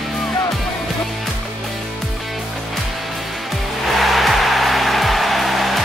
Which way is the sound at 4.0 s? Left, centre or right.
Centre.